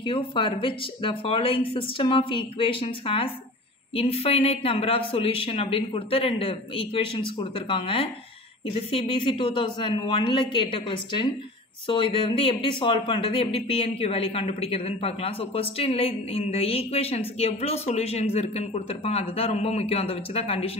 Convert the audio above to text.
Q for which the following system of equations has infinite number of solution அப்படின்னு கொடுத்து ரெண்டு equations கொடுத்துருக்காங்க. இது சிபிஎஸ்சி 2001 கேட்ட கொஸ்டின். ஸோ இதை வந்து எப்படி சால்வ் பண்ணுறது, எப்படி பிஎன்கியூ வேல்யூ கண்டுபிடிக்கிறதுன்னு பார்க்கலாம். ஸோ கொஸ்டினில் இந்த ஈக்குவேஷன்ஸ்க்கு எவ்வளோ சொல்யூஷன்ஸ் இருக்குன்னு கொடுத்துருப்பாங்க. அதுதான் ரொம்ப முக்கியம். அதை வச்சு தான் கண்டிஷன்.